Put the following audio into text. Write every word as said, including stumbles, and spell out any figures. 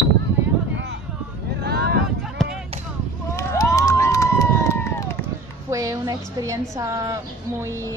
Fue una experiencia muy.